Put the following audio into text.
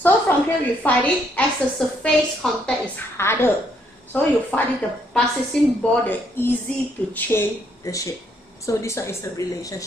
So from here we find it as the surface contact is harder. So you find it the plasticine ball that easy to change the shape. So this one is the relationship.